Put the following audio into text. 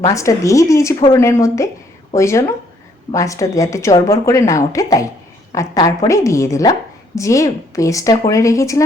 মাছটা দিয়েই দিয়েছি ফোড়নের মধ্যে, ওই জন্য মাছটা যাতে চড়বড় করে না ওঠে তাই। আর তারপরেই দিয়ে দিলাম যে পেস্টটা করে রেখেছিলাম।